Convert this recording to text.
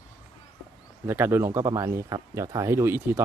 บรรยากาศโดยรวมก็ประมาณนี้ครับ เดี๋ยวถ่ายให้ดูอีกทีตอน